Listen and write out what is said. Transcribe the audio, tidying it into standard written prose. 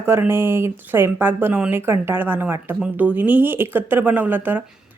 करणे, स्वयंपाक बनवणे कंटाळवाणं वाटतं. मग दोन्हीही एकत्र बनवलं तर.